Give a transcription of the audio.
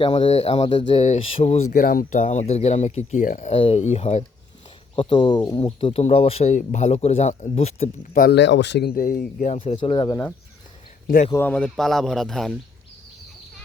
আমাদের আমাদের যে সবুজ গ্রামটা, আমাদের গ্রামে কি কি ই হয়, কত মুক্ত, তোমরা অবশ্যই ভালো করে বুঝতে পারলে অবশ্যই কিন্তু এই গ্রাম ছেড়ে চলে যাবে না। দেখো আমাদের পালা ভরা ধান।